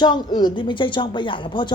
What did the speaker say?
ช่องอื่นที่ไม่ใช่ช่องประหยัดแล้วเพราะ